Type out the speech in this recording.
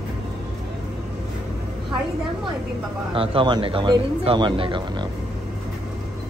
හයි දැම්මා ඉතින් බබා. ආ කමන්නේ කමන්නේ කමන්නේ කමන්නේ.